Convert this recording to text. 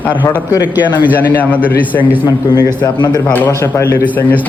আর হঠাৎ করে কেন আমি জানি না আমাদের রিচ এঙ্গেজমেন্ট কমে গেছে। আপনাদের ভালোবাসা পাইলে রিচ।